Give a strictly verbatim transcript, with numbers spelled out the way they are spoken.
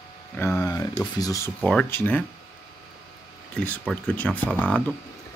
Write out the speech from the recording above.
Ah, eu fiz o suporte, né? Aquele suporte que eu tinha falado.